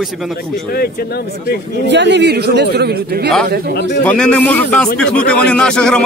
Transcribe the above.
Ви себе накручуєте. Я не вірю, що вони здорові люди. Вірите? Вони не можуть нас спіхнути, вони наші громадяни.